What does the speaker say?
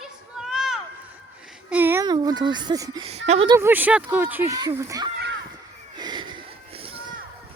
Ні, я не буду листати. Я буду площадку очищувати.